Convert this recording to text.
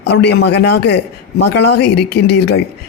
அவருடைய மகனாக மகளாக இருக்கின்றீர்கள்.